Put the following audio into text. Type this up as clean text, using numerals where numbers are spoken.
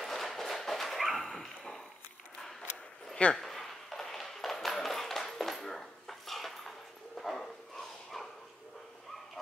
Here. Good girl.